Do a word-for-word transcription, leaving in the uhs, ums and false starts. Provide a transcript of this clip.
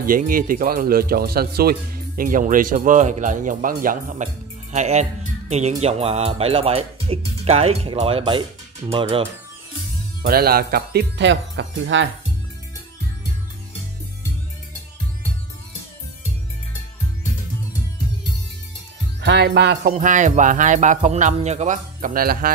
Dễ nghe thì các bác lựa chọn Sansui, những dòng receiver hoặc là những dòng bán dẫn mạch hai N như những dòng bảy lăm bảy ích ca ích hoặc là bảy bảy em rờ. Và đây là cặp tiếp theo, cặp thứ hai. hai ba không hai và hai ba không năm nha các bác. Cặp này là hai.